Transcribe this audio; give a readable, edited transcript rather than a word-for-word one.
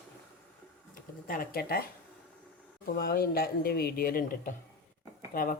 അപ്പോൾ ഇത് തിളക്കട്ടെ. ഉപ്പുമാവ് എന്റെ വീഡിയോയിലുണ്ട് കേട്ടോ. റവ.